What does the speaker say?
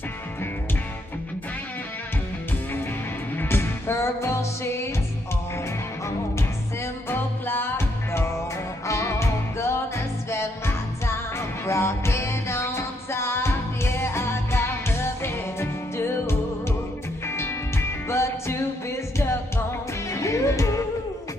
Purple sheets on, simple clock on. Gonna spend my time rocking on top. Yeah, I got nothing to do but to be stuck on you.